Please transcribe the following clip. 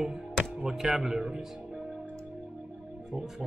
vocabularies for